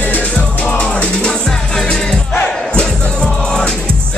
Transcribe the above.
There's a party. What's happening? Where's the party?